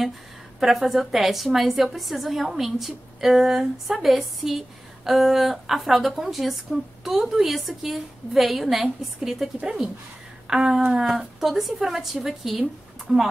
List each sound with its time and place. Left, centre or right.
0.6 s a woman's voice: centre
9.6 s speech: centre